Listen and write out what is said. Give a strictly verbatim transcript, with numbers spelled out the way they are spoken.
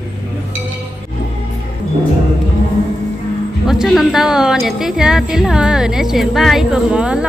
Ở trên năm tao nè tí theo tí lo nè chuyển ba ít bộ mỏ.